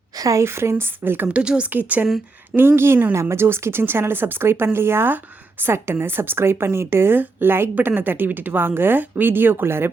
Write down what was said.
Hi friends, welcome to Jo's Kitchen. நீங்கள் இன்னும் நம்ம ஜோஸ் கிச்சன் சேனலை சப்ஸ்கிரைப் பண்ணலையா? சட்டுன்னு சப்ஸ்கிரைப் பண்ணிவிட்டு லைக் பட்டனை தட்டி விட்டுட்டு வாங்க வீடியோக்குள்ளார.